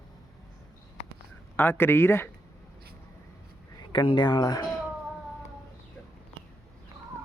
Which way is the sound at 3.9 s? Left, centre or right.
Left.